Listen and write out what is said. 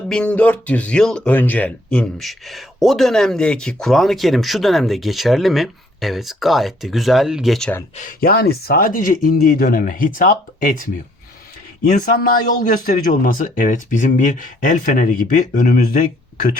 1400 yıl önce inmiş. O dönemdeki Kur'an-ı Kerim şu dönemde geçerli mi? Evet, gayet de güzel geçerli. Yani sadece indiği döneme hitap etmiyor. İnsanlığa yol gösterici olması, evet, bizim bir el feneri gibi önümüzde kötü